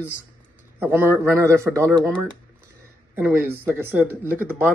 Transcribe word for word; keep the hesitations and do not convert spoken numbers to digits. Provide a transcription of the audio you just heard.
At Walmart, ran out of there for a dollar at Walmart. Anyways, like I said, look at the bottom.